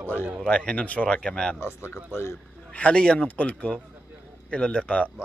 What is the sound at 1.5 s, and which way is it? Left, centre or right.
Speech, left.